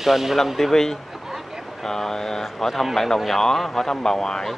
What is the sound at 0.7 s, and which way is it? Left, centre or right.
Speech, centre.